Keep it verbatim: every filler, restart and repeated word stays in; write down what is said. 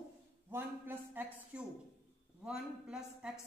One plus x cube, one plus x.